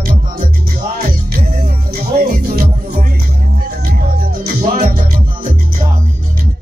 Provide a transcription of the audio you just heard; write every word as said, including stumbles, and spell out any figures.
Five, four, three, one, stop.